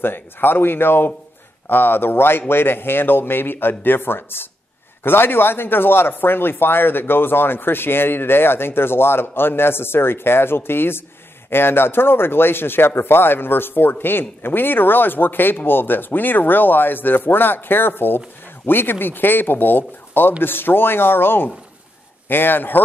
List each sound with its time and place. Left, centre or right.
0.0 s speech: left